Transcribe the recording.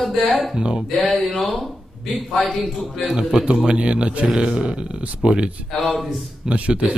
Но потом они начали спорить насчет этих.